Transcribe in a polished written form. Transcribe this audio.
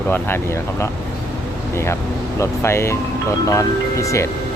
อุดรธานีนะครับเนาะ นี่ครับรถไฟรถนอนพิเศษ